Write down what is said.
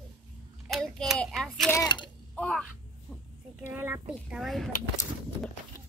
El que hacía... ¡Oh! Se quedó la pista, va.